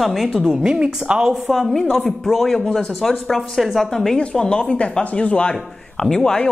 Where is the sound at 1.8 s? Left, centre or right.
Centre.